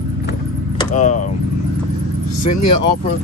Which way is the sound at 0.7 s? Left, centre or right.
Left.